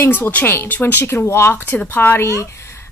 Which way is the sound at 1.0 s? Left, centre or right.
Left.